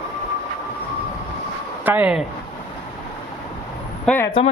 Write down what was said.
काय आहे? ह्याचं.